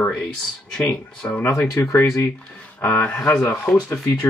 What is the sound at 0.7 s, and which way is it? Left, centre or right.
Speech, centre.